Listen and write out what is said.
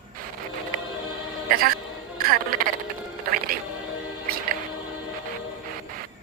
แต่ถ้าครั้งไหนเราไม่ได้ผิดอะ